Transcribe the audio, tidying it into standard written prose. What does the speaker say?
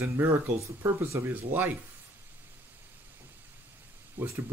And miracles, the purpose of his life was to